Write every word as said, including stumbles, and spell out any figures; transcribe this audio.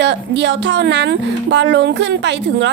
เดียวเท่านั้น บอลลูนขึ้นไปถึง